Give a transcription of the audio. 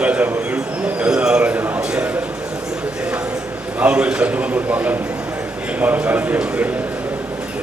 ராஜா அவர்கள், கரு நாகராஜன் அவர்கள், நாகர்கோவில் சட்டமன்ற உறுப்பினர் எம்.ஆர். காந்தி அவர்கள்.